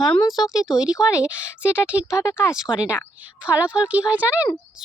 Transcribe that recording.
Hormone শক্তি তৈরি করে সেটা ঠিকভাবে কাজ করে না। ফলাফল কী হয় জানেন?